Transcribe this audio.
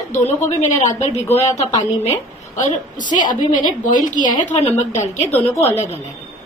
दोनों को भी मैंने रात भर भिगोया था पानी में और उसे अभी मैंने बॉईल किया है थोड़ा नमक डाल के, दोनों को अलग अलग।